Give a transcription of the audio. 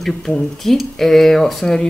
Più punti e sono